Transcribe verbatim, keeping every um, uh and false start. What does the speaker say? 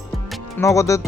নগদে।